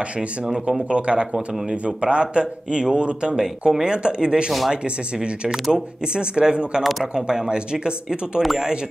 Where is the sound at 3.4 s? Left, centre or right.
Centre.